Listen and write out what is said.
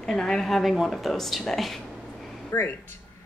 And I'm having one of those today. Great.